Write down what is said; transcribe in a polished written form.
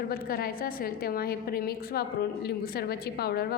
सरबत करायचं असेल तेव्हा हे प्रीमिक्स वापरून लिंबू सरबतची पावडर.